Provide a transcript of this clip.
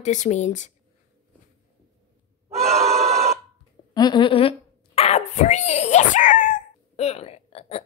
This means. I'm free, yes sir!